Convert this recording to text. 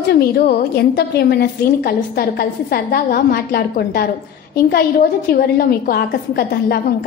మీరు ఎంత ప్రేమైన స్త్రీని కలుస్తారు, కలిసి సరదాగా మాట్లాడుకుంటారు. ఇంకా ఈ రోజు చివరిలో మీకు ఆకస్మిక ధనలాభం.